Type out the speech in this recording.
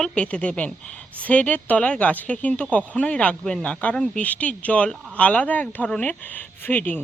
পেতে দেবেন। শেডের তলায় গাছকে কিন্তু কখনোই রাখবেন না, কারণ বৃষ্টির জল আলাদা এক ধরনের ফিডিং।